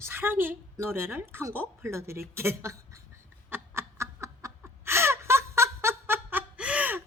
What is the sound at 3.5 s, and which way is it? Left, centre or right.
Snicker, right.